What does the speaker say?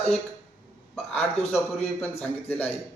एक 8 दिवसापूर्वी पण सांगितलेलं आहे.